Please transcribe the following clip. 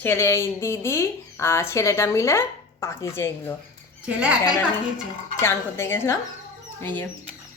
ছেলে, এই দিদি আর ছেলেটা মিলে পাকিয়েছে এগুলো। ছেলে একাই পাকিয়েছে। চান করতে গেছিলাম, এই যে।